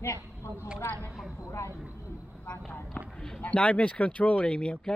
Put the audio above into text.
เนี่ย control ได้ไหม control ได้อยู่ที่ร่างกาย Knife is control, Amy, okay?